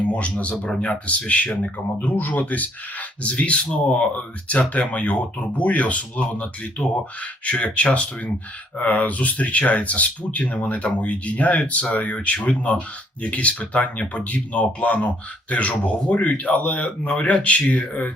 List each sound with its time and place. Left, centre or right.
0.0 s speech: left
2.1 s speech: left
3.2 s speech: left